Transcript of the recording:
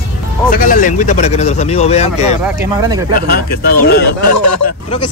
Saca la lengüita para que nuestros amigos vean que... ¿Verdad? Que es más grande que el plato. Ajá, que está doblado. Creo que